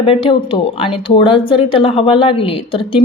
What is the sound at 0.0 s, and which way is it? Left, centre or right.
Speech, left.